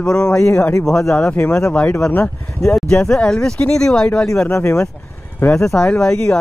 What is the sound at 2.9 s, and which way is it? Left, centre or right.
Speech, centre.